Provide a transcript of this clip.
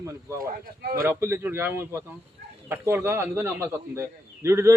మనకి కావాలి. మరి అప్పులు తెచ్చినప్పుడు ఏమైపోతాం, కట్టుకోవాలిగా, అందుకని అమ్మాల్సి వస్తుంది. నీడు.